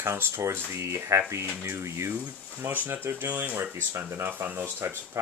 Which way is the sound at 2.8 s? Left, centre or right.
Right.